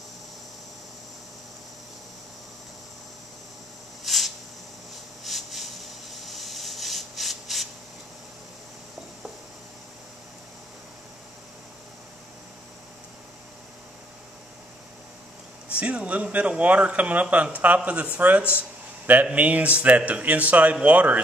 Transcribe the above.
See the little bit of water coming up on top of the threads? That means that the inside water